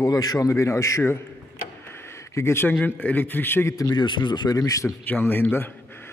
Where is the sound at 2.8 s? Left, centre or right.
Left.